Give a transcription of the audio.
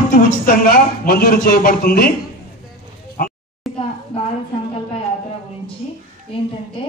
పూర్తి ఉచితంగా మంజూరు చేయబడుతుంది. భారత్ సంకల్ప యాత్ర గురించి ఏంటంటే.